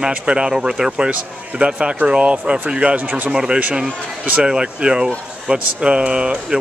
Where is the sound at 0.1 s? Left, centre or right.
Centre.